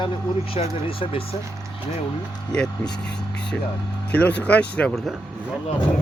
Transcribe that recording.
Yani 12'şerden hesap etsen ne oluyor? 70 kişi. Yani. Kilosu kaç lira burada? Vallahi bunu.